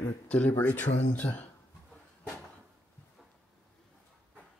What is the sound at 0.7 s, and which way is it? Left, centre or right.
Speech, left.